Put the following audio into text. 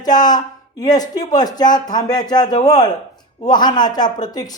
ST बसच्या थांब्याच्या जवळ वाहनाच्या प्रतीक्षेत.